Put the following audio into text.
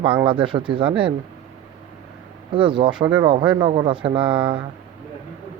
বাংলাদেশ হতে জানেন? যশোরের অভয়নগর আছে না?